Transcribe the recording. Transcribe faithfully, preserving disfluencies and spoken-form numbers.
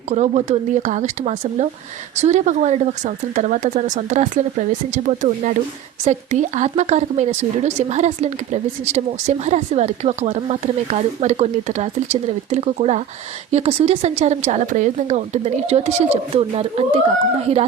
కురవబోతుంది. ఈ యొక్క ఆగస్టు మాసంలో సూర్య భగవానుడు ఒక సంవత్సరం తర్వాత తన సొంత రాశిలోని ప్రవేశించబోతూ ఉన్నాడు. శక్తి ఆత్మకారకమైన సూర్యుడు సింహరాశిలోనికి ప్రవేశించడము సింహరాశి వారికి ఒక వరం మాత్రమే కాదు, మరికొన్ని ఇతర రాశులకు చెందిన వ్యక్తులకు కూడా ఈ యొక్క సూర్య సంచారం చాలా ప్రయోజనంగా ఉంటుందని జ్యోతిష్యులు చెప్తూ ఉన్నారు. అంతేకాకుండా ఈ రాశి